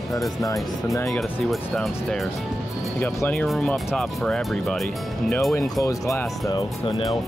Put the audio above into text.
That is nice. So now you got to see what's downstairs. You got plenty of room up top for everybody. No enclosed glass though, so no.